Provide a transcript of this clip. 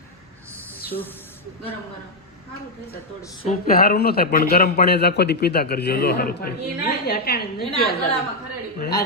શું? ગરમ ગરમ સારું થઈ જાય થોડું. સૂપ સારું ન થાય, પણ ગરમ પાણી જ આખો દી પીધા કરજો, જો સારું થાય. એ નહીં, અટાણે નથી. એના ગળામાં ખરેડી પડે. આ.